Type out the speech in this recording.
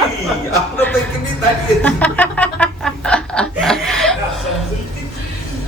আমরা তো এখানেই দাঁড়িয়েছি।